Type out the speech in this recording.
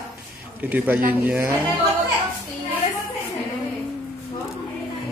Dede bayinya.